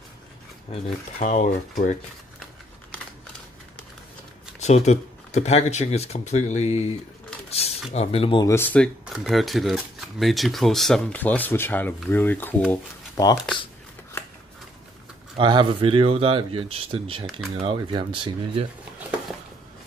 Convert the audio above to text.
And a power brick. So the packaging is completely minimalistic compared to the Meizu Pro 7 Plus, which had a really cool box. I have a video of that if you're interested in checking it out if you haven't seen it yet.